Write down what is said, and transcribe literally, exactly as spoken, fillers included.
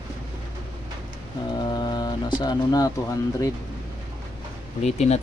Uh, nasa ano na, two hundred. Ulitin natin.